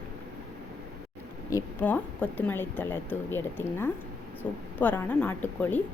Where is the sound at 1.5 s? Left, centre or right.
Centre.